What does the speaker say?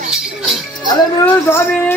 அல்லது சுவாமி.